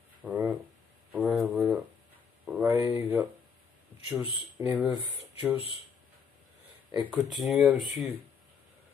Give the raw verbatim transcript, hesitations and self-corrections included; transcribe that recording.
Voilà, voilà, voilà. Ouais, les gars. Tchuss, les meufs, tchuss. Et continuez à me suivre.